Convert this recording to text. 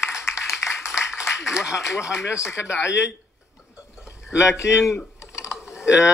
Waxa meesha ka dhacayay, laakiin.